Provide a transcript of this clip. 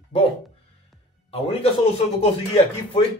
Bom, a única solução que eu consegui aqui foi